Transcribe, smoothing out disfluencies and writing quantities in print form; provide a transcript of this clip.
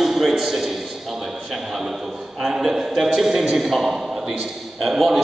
Great cities, aren't they? Shanghai, Liverpool. And they have two things in common, at least. One is